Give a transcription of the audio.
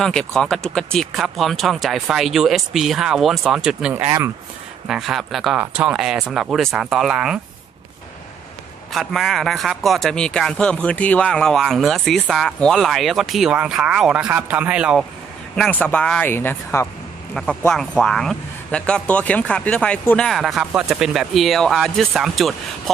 ช่องเก็บของกระจุกกระจิกครับ พร้อมช่องจ่ายไฟ USB 5 โวลต์ 2.1 แอมป์นะครับ แล้วก็ช่องแอร์สำหรับผู้โดยสารตอนหลัง ถัดมานะครับก็จะมีการเพิ่มพื้นที่ว่างระหว่างเหนือศีรษะหัวไหล่แล้วก็ที่วางเท้านะครับทำให้เรา นั่งสบายนะครับ แล้วก็กว้างขวาง แล้วก็ตัวเข็มขัดนิรภัยคู่หน้านะครับ ก็จะเป็นแบบ ELR ยึด3จุด